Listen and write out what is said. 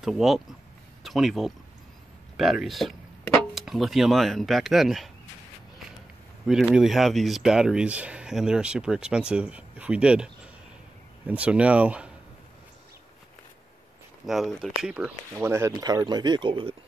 DeWalt 20 volt batteries, lithium ion. Back then, we didn't really have these batteries, and they're super expensive if we did. And so now that they're cheaper, I went ahead and powered my vehicle with it.